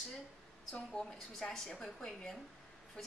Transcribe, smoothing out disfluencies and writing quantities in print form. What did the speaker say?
师，中国美术家协会会员，福。